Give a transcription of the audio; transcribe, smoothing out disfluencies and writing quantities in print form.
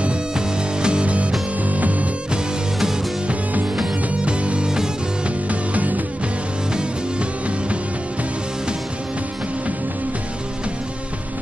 (no speech)